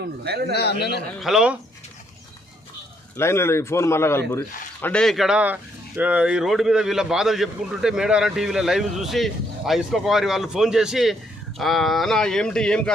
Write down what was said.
Hello, line phone మళ్ళా కలుపురి. అంటే ఇక్కడ ఈ రోడ్డు మీద వీళ్ళ బాధలు చెప్పుకుంటుంటే మేడారం టీవీలో లైవ్ చూసి ఆ ఇసుక క్వారీ వాళ్ళు ఫోన్ చేసి, అన్న ఏమిటి ఏం.